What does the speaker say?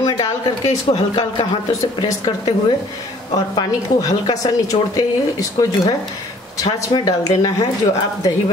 में डाल करके इसको हल्का हल्का हाथों से प्रेस करते हुए और पानी को हल्का सा निचोड़ते हुए इसको जो है छाछ में डाल देना है, जो आप दही।